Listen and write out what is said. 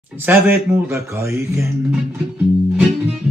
Sä veit multa kaiken.